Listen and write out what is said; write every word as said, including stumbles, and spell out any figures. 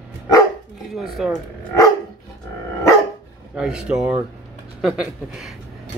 What you doing, Star? Hi, Star.